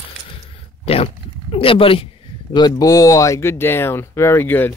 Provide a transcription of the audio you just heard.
Down. Yeah, buddy. Good boy. Good down. Very good.